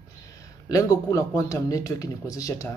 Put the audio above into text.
Lengo kuu la Quantum Network ni kuwezesha.